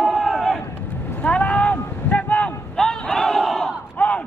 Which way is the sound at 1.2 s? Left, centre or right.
Left.